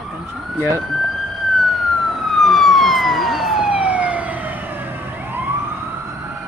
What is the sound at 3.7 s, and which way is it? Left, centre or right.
Emergency vehicle, right.